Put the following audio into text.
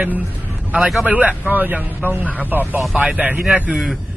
อะไรก็ไม่รู้แหละ ก็ยังต้องหาคำตอบต่อไปแต่ที่แน่คือ